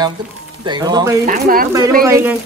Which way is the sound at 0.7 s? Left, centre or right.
Centre.